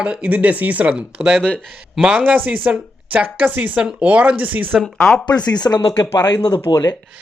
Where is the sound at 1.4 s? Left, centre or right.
Centre.